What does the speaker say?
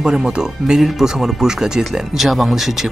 মতো মেরিল প্রথম আলো পুরস্কার জিতলেন, যা বাংলাদেশের যে